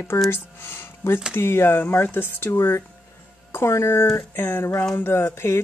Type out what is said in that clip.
Papers with the Martha Stewart corner and around the page.